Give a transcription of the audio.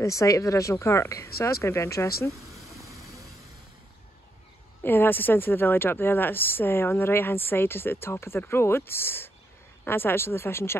The site of the original kirk, so that's going to be interesting. Yeah, that's the centre of the village up there. That's on the right hand side, just at the top of the roads. That's actually the fish and chip.